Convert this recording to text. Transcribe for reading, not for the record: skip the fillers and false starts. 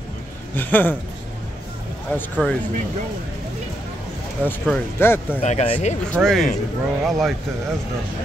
That's crazy. That's crazy. That thing is crazy, bro. I like that. That's dope.